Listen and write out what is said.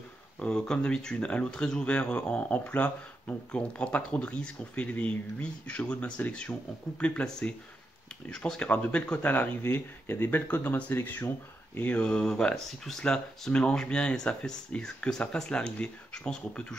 Comme d'habitude, un lot très ouvert en plat, donc on ne prend pas trop de risques, on fait les 8 chevaux de ma sélection en couplé placé. Et je pense qu'il y aura de belles cotes à l'arrivée, il y a des belles cotes dans ma sélection. Et voilà, si tout cela se mélange bien et que ça fasse l'arrivée, je pense qu'on peut toucher.